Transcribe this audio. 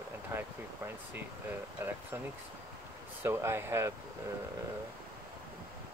and high frequency electronics. So I have